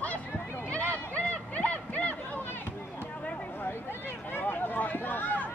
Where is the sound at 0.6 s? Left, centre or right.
Left.